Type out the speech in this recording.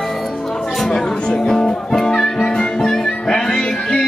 And he